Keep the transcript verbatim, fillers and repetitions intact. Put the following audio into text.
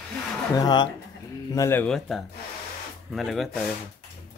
Ajá. No le gusta. No le gusta eso.